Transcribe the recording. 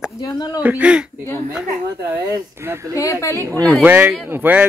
Yo no lo vi. Que comenten otra vez una película. ¿Qué película? Fue.